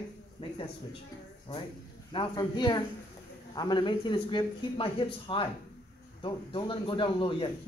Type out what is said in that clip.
Make that switch. All right. Now from here, I'm going to maintain this grip. Keep my hips high. Don't let them go down low yet.